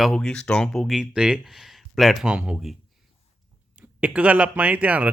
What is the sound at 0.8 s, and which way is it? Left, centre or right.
Speech, centre.